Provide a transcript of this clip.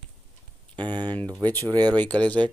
And which rare vehicle is it?